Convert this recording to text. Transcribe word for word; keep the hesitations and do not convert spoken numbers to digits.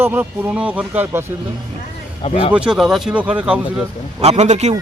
আমরা পুরনো ওখানকার বাসিন্দা, বিশ বছর দাদা ছিল ওখানে কাউন্সিলর। আপনাদের কি?